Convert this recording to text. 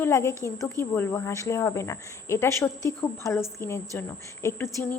লাগে, কিন্তু কি বলবো, হাসলে হবে না, এটা সত্যি খুব ভালো স্কিনের জন্য। একটু চিনি।